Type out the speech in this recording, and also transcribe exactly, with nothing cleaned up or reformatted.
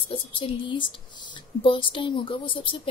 इसका सबसे least burst time होगा वो सबसे।